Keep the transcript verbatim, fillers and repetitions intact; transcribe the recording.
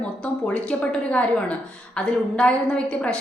മൊത്തം പൊളിക്കപ്പെട്ടൊരു കാര്യമാണ്. അതിലുണ്ടായിരുന്ന വ്യക്തി.